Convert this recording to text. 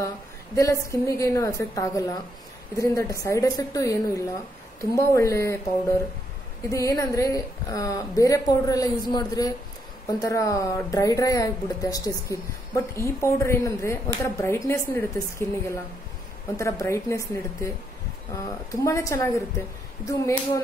ಇದೆಲ್ಲ ಸ್ಕಿನ್ನಿಗೆ ಏನು ಎಫೆಕ್ಟ್ ಆಗಲ್ಲ, ಇದರಿಂದ ಸೈಡ್ ಎಫೆಕ್ಟು ಏನೂ ಇಲ್ಲ. ತುಂಬ ಒಳ್ಳೆ ಪೌಡರ್ ಇದು. ಏನಂದರೆ ಬೇರೆ ಪೌಡರ್ ಎಲ್ಲ ಯೂಸ್ ಮಾಡಿದ್ರೆ ಒಂಥರ ಡ್ರೈ ಡ್ರೈ ಆಗಿಬಿಡುತ್ತೆ ಅಷ್ಟೇ ಸ್ಕಿನ್. ಬಟ್ ಈ ಪೌಡರ್ ಏನಂದರೆ ಒಂಥರ ಬ್ರೈಟ್ನೆಸ್ ನೀಡುತ್ತೆ ಸ್ಕಿನ್ನಿಗೆಲ್ಲ, ಒಂಥರ ಬ್ರೈಟ್ನೆಸ್ ನೀಡುತ್ತೆ, ತುಂಬಾ ಚೆನ್ನಾಗಿರುತ್ತೆ ಇದು. May be.